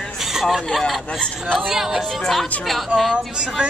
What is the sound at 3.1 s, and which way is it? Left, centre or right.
Speech, centre.